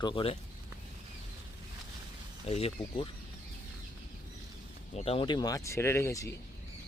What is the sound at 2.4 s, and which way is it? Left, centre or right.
Speech, left.